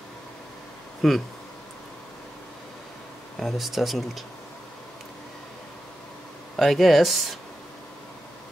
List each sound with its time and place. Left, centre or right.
1.0 s speech: centre
3.3 s speech: centre
6.5 s speech: centre